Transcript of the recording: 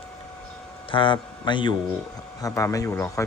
ถ้าไม่อยู่ ถ้าปลาไม่อยู่เราค่อย